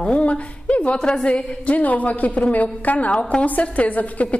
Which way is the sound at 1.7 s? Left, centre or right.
Left.